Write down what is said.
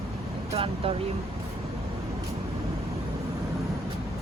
Ito anthurium.